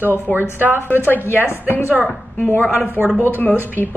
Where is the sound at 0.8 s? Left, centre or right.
Left.